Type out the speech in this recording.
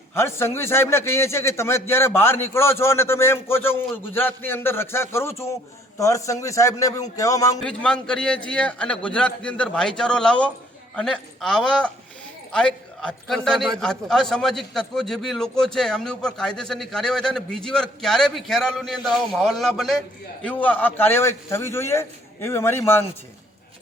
હર્ષ સંઘવી સાહેબને કહીએ છીએ કે તમે જ્યારે બહાર નીકળો છો અને તમે એમ કહો છો હું ગુજરાતની અંદર રક્ષા કરું છું, તો હર્ષ સંઘવી સાહેબને બી હું કહેવા માંગુ જ માંગ કરીએ છીએ અને ગુજરાતની અંદર ભાઈચારો લાવો અને આવા આ એક હથકંડાની અસામાજિક તત્વો જે બી લોકો છે એમની ઉપર કાયદેસરની કાર્યવાહી થાય અને બીજી વાર ક્યારે બી ખેરાલુની અંદર આવો માહોલ ના બને એવું આ કાર્યવાહી થવી જોઈએ એવી અમારી માંગ છે.